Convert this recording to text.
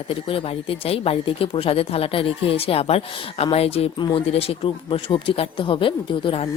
তাড়াতাড়ি করে বাড়িতে যাই। বাড়িতে গিয়ে প্রসাদের থালাটা রেখে এসে আবার আমার যে মন্দিরে এসে একটু সবজি কাটতে হবে, যেহেতু রান্না।